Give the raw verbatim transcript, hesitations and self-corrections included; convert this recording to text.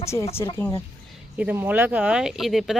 வச்சுருக்கேங்க. இது மிளகா, இது இப்போ தான்.